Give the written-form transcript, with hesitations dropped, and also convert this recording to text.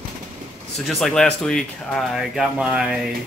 So just like last week, I got my